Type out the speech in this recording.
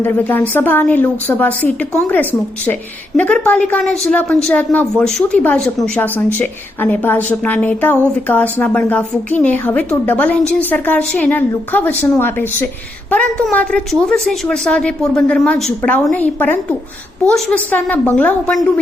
વિધાનસભા અને લોકસભા સીટ કોંગ્રેસ મુક્ત છે. નગરપાલિકા અને જિલ્લા પંચાયતમાં વર્ષોથી ભાજપનું શાસન છે અને ભાજપના નેતાઓ વિકાસના બણગા ફૂંકીને હવે તો ડબલ એન્જિન સરકાર છે એના લુખ્ખા વચનો આપે છે, પરંતુ માત્ર 24 ઇંચ વરસાદે પોરબંદરમાં ઝૂંપડાઓ નહીં પરંતુ પોશ વિસ્તારના બંગલાઓ પણ ડૂબી.